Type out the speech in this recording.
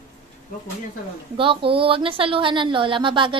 Goku, yan sa lola. Goku, wag na saluhan ng lola. Mabagal.